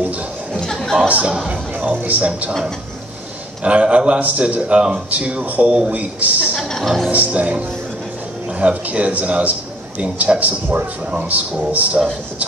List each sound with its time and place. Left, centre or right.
0.5 s a sound: centre
1.0 s speech: right
3.6 s speech: right
6.7 s speech: centre
7.1 s speech: right